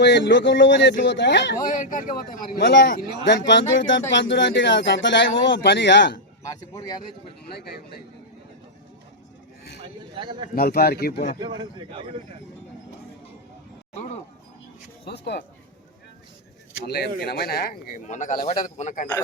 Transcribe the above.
లోకంలో పోనీ ఎట్లు పోతా? మళ్ళా దాని పందుడు అంటే ఇక అంత లేకపో పనిగా. 46కి పో. చూడు, చూసుకో. మళ్ళీ దినమైన మొన్న అలవాటు మొన్న కంటి.